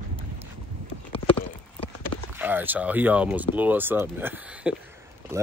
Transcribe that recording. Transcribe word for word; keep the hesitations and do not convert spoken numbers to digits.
All right, y'all. He almost blew us up, man.